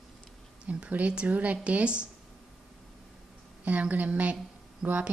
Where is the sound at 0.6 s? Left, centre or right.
Right.